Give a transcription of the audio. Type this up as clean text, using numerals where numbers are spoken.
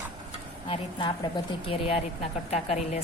આ રીતના આપણે બધી કેરી આ રીતના કટકા કરી.